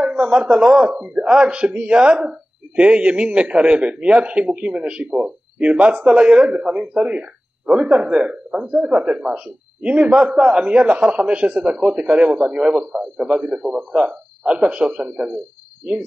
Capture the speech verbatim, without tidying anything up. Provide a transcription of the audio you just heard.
אם אמרת לא, תדאג שמיד תהיה ימין מקרבת, מיד חיבוקים ונשיקות. הרבצת לילד, לפעמים צריך, לא להתאכזר, לפעמים צריך לתת משהו. אם הרבצת, מיד לאחר חמש עשרה דקות תקרב אותו, אני אוהב אותך, התכוונתי לטובתך, אל תחשוב שאני כזה. אם